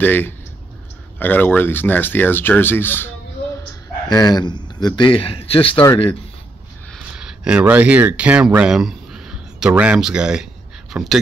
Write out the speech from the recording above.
Day I gotta wear these nasty ass jerseys, and the day just started, and right here, Camram, the Rams guy from